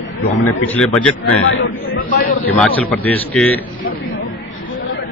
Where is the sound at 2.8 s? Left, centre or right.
Centre.